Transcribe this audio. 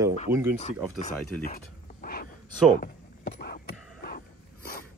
Ungünstig auf der Seite liegt. So.